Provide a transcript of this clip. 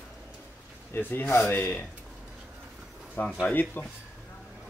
Es hija de Sansaito.